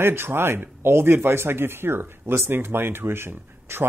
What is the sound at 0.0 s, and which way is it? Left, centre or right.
Speech, right.